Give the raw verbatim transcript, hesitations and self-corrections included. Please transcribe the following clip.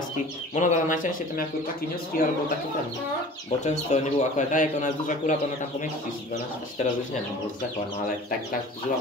Bo ona najczęściej to miała kurczaki nioski albo takie ten. Bo często nie było akurat, a jak ona jest duża kura, to ona tam pomieści z dwanaście, teraz już nie, no bo zdechła, no ale tak, tak żyła.